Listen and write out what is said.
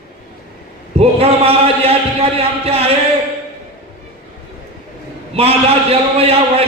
ठोकळ महाराज या ठिकाणी आमचे आहेत. माझा जन्म या.